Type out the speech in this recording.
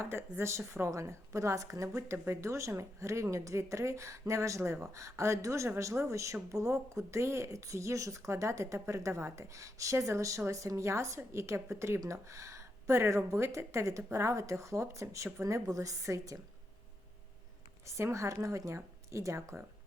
Зашифрованих. Будь ласка, не будьте байдужими, гривню, 2-3, неважливо. Але дуже важливо, щоб було куди цю їжу складати та передавати. Ще залишилося м'ясо, яке потрібно переробити та відправити хлопцям, щоб вони були ситі. Всім гарного дня і дякую.